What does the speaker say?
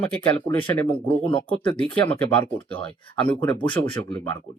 আমাকে ক্যালকুলেশন এবং গ্রহ নক্ষত্র দেখে আমাকে বার করতে হয়। আমি ওখানে বসে বসে ওগুলো বার করি।